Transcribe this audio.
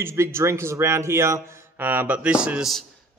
Big drinkers around here, but this is